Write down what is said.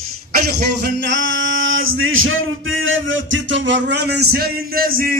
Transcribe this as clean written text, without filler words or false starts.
Lxuf-nnas di Rebbi ad t-itberra men say nnazi.